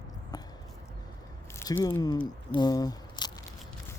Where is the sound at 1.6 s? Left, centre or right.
Centre.